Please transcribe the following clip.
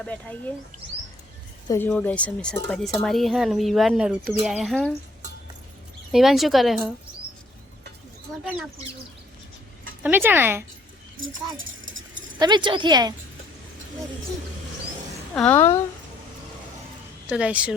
બેઠા છીએ. તો જુઓ ગાઈસ, અમે શાકભાજી સમારી હા અને વિવાન ને ઋતુ બી આયા. હા, વિવાન શું કરે? હા, તમે ચાણ આયા? તમે ચોથી આયા? હા, તો ગાઈસ.